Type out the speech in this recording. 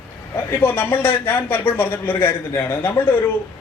ഇപ്പോൾ നമ്മളുടെ, ഞാൻ പലപ്പോഴും പറഞ്ഞിട്ടുള്ളൊരു കാര്യം തന്നെയാണ്, നമ്മളുടെ ഒരു